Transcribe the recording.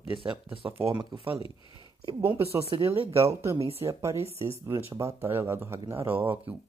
Dessa forma que eu falei. E bom, pessoal, seria legal também se ele aparecesse durante a batalha lá do Ragnarok.